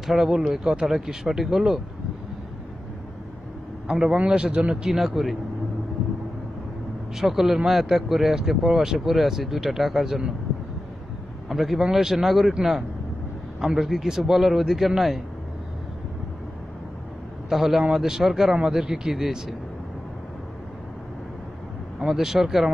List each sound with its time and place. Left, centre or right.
0.0 s a man's voice: centre
3.8 s a man's voice: centre
4.8 s speech: centre
7.2 s speech: centre
11.4 s speech: centre
13.6 s speech: centre
17.5 s a man's voice: centre
22.0 s speech: centre